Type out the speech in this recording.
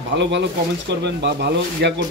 ভালো ভালো কমেন্টস করবেন বা ভালো ইয়া করবেন।